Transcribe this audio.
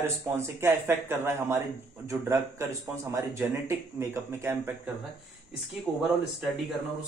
Response है, क्या effect कर रहा है हमारे जो ड्रग का रिस्पॉन्स हमारे जेनेटिक मेकअप में क्या इंपैक्ट कर रहा है, इसकी एक ओवरऑल स्टडी करना और।